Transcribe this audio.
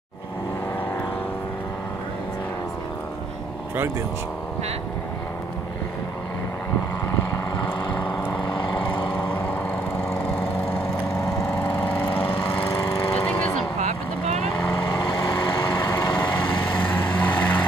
Drug deals. Huh? That thing doesn't pop at the bottom?